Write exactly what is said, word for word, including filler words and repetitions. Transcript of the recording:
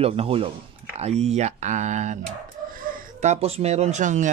Nahulog. Ayan. Tapos meron siyang